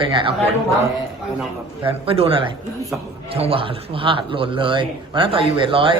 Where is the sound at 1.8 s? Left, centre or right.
Right.